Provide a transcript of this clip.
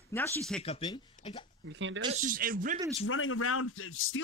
Now she's hiccuping. You can't do it? It's just Ribbon's running around stealing.